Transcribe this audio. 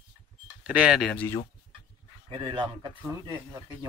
Cái đây là để làm gì chú? Cái đây làm các thứ đấy là cái.